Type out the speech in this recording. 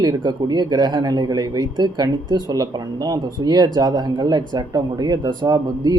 இருக்கக்கூடிய கிரக நிலைகளை வைத்து கணித்து சொல்ல பலன் தான் அந்த சுய ஜாதகங்களில் எக்ஸாக்டாக உங்களுடைய தசா புத்தி.